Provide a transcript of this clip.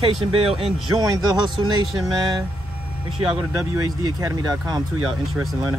Bell and join the Hustle Nation, man. Make sure y'all go to whdacademy.com too. Y'all interested in learning